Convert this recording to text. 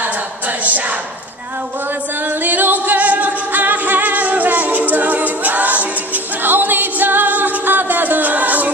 Up and shout. I was a little girl, I had a rag doll, only doll I've ever owned.